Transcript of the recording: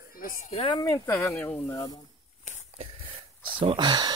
Men skräm inte henne i onödan. Så.